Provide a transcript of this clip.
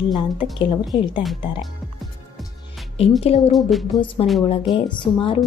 ಇಲ್ಲ ಅಂತ ಕೆಲವರು ಹೇಳ್ತಾ ಇದ್ದಾರೆ. ಇನ್ನು ಕೆಲವರು ಬಿಗ್ ಬಾಸ್ ಮನೆಯೊಳಗೆ ಸುಮಾರು